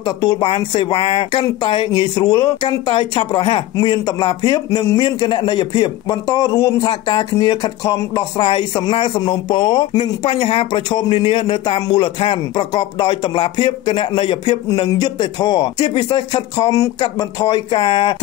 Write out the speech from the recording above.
ទទួលបានសេវាកាន់តែងាយស្រួល កាន់តែឆាប់រហ័ស មានតម្លាភាព និងមានគណនេយ្យភាព បន្តរួមសហការគ្នាខិតខំដោះស្រាយសំណើសំណូមពរ និងបញ្ហាប្រឈមនានានៅតាមមូលដ្ឋាន ប្រកបដោយតម្លាភាព គណនេយ្យភាព និងយុត្តិធម៌ ជាពិសេសខិតខំកាត់បន្ថយការ